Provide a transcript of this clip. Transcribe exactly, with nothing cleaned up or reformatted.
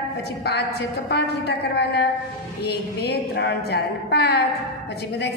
પછી પાંચ છે તો પાંચ લીટા કરવાના. એક, બે, ત્રણ, ચાર અને પાંચ. પછી બધા.